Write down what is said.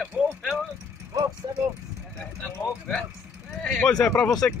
Pois é, para você que